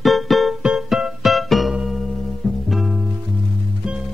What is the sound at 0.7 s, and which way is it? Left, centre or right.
Music, centre.